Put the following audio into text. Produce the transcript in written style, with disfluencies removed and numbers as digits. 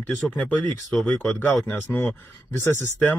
Tiesiog nepavyks to vaiko atgaut, nes, nu, visa sistema.